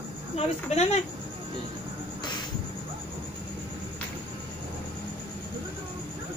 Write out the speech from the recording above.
Habis ke banana. Iya.